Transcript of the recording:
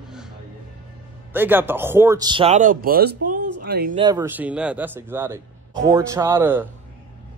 They got the horchata buzz balls? I ain't never seen that. That's exotic. Horchata.